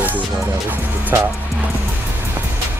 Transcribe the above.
This is the top.